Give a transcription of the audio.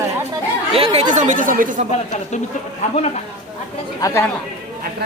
ए, इथे थांब, इथे थांब, इथे थांब. चला, तुम्ही थांबू नका आता. ह्यांना.